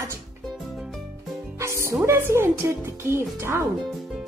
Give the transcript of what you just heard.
As soon as he entered the cave down,